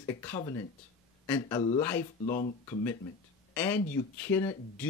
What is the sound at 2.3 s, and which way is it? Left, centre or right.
Speech, centre.